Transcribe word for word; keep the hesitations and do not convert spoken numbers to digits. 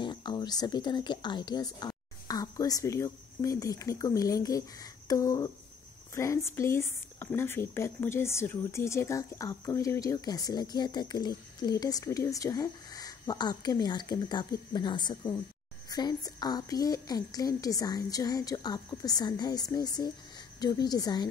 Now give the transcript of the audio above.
और सभी तरह के आइडियाज़ आपको इस वीडियो में देखने को मिलेंगे। तो फ्रेंड्स प्लीज़ अपना फीडबैक मुझे ज़रूर दीजिएगा कि आपको मेरी वीडियो कैसी लगी है, ताकि लेटेस्ट वीडियोस जो है वो आपके मेयार के मुताबिक बना सकूँ। फ्रेंड्स आप ये एंकलेट डिज़ाइन जो है जो आपको पसंद है, इसमें से जो भी डिज़ाइन।